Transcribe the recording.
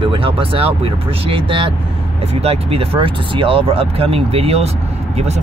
It would help us out. We'd appreciate that. If you'd like to be the first to see all of our upcoming videos, give us a